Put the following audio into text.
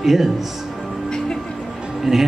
Is. And